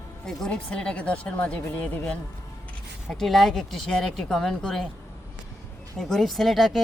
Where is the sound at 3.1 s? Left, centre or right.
Centre.